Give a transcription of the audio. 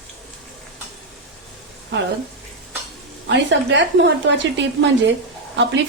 हळद. आणि सगळ्यात महत्वाची टीप म्हणजे आपली.